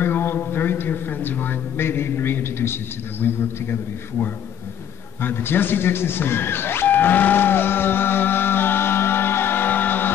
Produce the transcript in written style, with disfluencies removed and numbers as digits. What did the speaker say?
Old, very dear friends of mine, maybe even reintroduce you to them. We've worked together before. The Jessy Dixon Singers.